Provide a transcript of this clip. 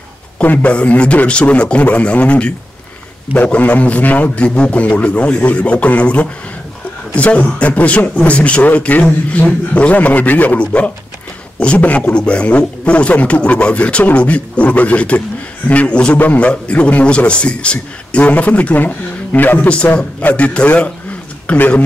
Comme bamédia na biso bana Congo balanda yango mingi, bakokanga mouvement Debout Congolais, donc bakokanga yango. Donc eza impression opesi biso ke oza na makambo ebele ya koloba, ozobanga koloba yango mpo oza motu oloba vérité. Soki olobi, oloba vérité, mais ozobanga eloko moko ozala se ewanga afandaki wana, mais apesa adétailla clairement.